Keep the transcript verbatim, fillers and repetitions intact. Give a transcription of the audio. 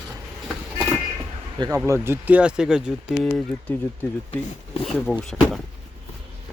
एक आपलं जुत्ती असते का, जुत्ती जुत्ती जुत्ती जुत्ती, असे बघू शकता.